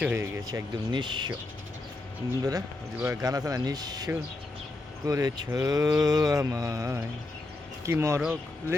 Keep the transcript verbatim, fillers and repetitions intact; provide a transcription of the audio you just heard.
হয়ে গেছে, একদম নিঃস্ব। বন্ধুরা, গান আছে না, নিঃস্ব করেছ আমায় কি মরক।